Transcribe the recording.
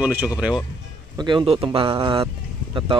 Menuju ke Brewok. Oke, untuk tempat atau